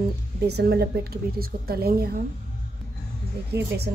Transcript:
बेसन में लपेट के भी इसको तलेंगे हम। देखिए बेसन।